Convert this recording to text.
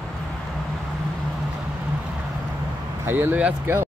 খাইয়ে লই আজকে।